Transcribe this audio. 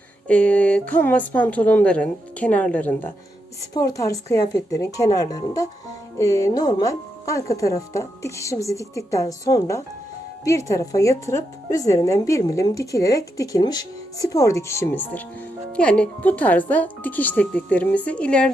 Kanvas pantolonların kenarlarında, spor tarz kıyafetlerin kenarlarında normal arka tarafta dikişimizi diktikten sonra bir tarafa yatırıp üzerinden 1 milim dikilerek dikilmiş spor dikişimizdir. Yani bu tarzda dikiş tekniklerimizi ilerliyoruz.